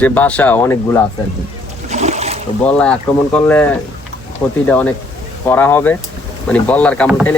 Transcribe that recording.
যে বাসা অনেকগুলো আছে আর কি। তো বল্লায় আক্রমণ করলে ক্ষতিটা অনেক করা হবে, মানে বল্লার কামড় খেলে।